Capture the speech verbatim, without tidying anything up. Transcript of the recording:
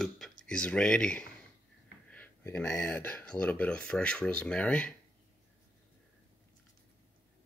Soup is ready. We're gonna add a little bit of fresh rosemary.